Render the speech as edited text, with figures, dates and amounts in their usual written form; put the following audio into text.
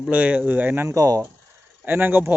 เลยเออไอ้นั่นก็พอ